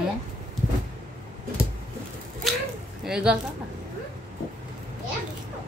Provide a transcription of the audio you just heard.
ఏ కాకా.